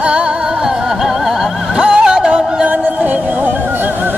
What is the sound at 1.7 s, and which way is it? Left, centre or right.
Music, centre.